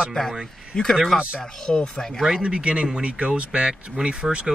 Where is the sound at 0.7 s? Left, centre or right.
Centre.